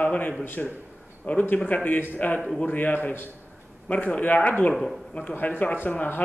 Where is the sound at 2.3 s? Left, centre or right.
Centre.